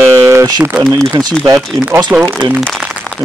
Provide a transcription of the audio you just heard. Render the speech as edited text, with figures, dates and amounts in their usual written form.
ship, and you can see that in Oslo in